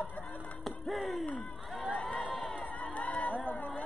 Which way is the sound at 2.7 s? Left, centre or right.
Left.